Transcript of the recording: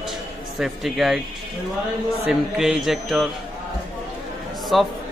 Safety guide, SIM ejector, সব।